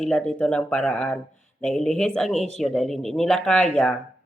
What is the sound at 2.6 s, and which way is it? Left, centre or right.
Speech, centre.